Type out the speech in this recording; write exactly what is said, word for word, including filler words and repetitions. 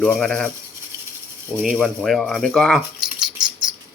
ดวงกันนะครับ พรุ่งนี้วันหวยออกอ่ะเป็นก็เอา